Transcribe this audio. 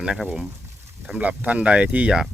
นะครับผม สำหรับท่านใดที่อยาก